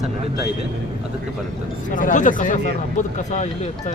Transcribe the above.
ನಡೀತಾ ಇದೆ, ಅದಕ್ಕೆ ಬರುತ್ತೆ. ಸರ್, ಹಬ್ಬದ ಕಸ ಸರ್, ಹಬ್ಬದ ಕಸ ಎಲ್ಲಿ ಎತ್ತ?